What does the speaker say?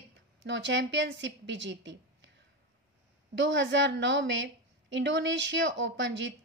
Championship भी जीती। 2009 में इंडोनेशिया ओपन जीत।